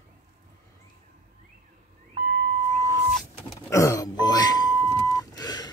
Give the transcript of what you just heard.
Oh boy.